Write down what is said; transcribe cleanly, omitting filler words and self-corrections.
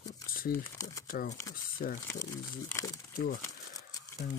15, 16, 17, 18, 19.